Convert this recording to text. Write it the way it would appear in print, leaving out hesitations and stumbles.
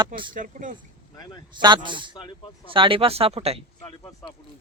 4 फूट. 7, 5.5, 6 फूट आहे. 5.5-6 फूट.